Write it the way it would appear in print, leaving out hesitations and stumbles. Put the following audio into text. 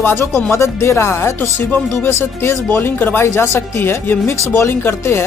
बल्लेबाजों को मदद दे रहा है, तो शिवम दुबे से तेज बॉलिंग करवाई जा सकती है। ये मिक्स बॉलिंग करते हैं।